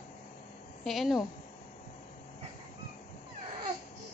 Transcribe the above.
Ay ano?